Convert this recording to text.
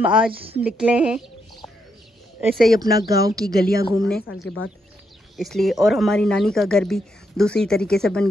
आज निकले हैं ऐसे ही अपना गांव की गलियां घूमने साल के बाद, इसलिए। और हमारी नानी का घर भी दूसरी तरीके से बन।